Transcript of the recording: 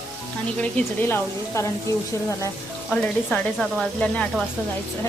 आणि इकडे खिचडी लावली, कारण की उशीर झाला आहे. ऑलरेडी 7:30 वाजल्याने 8 वाजता जायचं आहे.